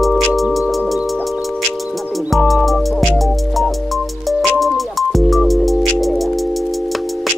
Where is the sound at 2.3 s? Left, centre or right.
Centre.